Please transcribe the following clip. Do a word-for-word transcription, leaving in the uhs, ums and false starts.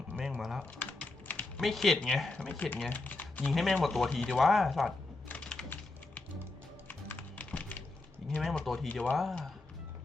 แม่งมาแล้ว ไม่เข็ดไง ไม่เข็ดไง ยิงให้แม่งหมดตัวทีดีวะสัตว์ ยิงให้แม่งหมดตัวทีดีวะ